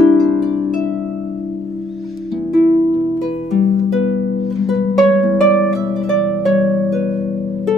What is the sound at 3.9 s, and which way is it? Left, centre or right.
Music, left.